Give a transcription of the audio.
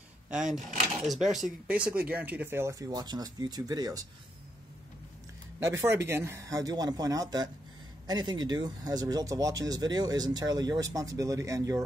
And is basically guaranteed to fail if you watch enough YouTube videos. Now, before I begin, I do want to point out that anything you do as a result of watching this video is entirely your responsibility and your